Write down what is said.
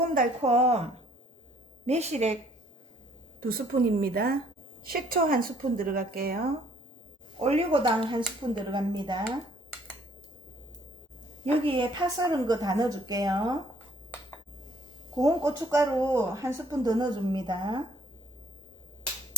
달콤 매실액 2스푼입니다. 식초 1스푼 들어갈게요. 올리고당 1스푼 들어갑니다. 여기에 파 썰은 거 다 넣어줄게요. 고운 고춧가루 1스푼 더 넣어줍니다.